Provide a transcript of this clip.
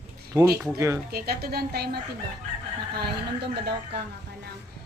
Don't forget. Kay kato dan time ati ba? Nakahinumdum ba daw ka nga kanang.